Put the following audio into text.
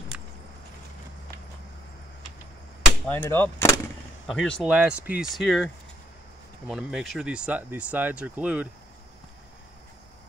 Line it up. Now here's the last piece here. I want to make sure these sides are glued.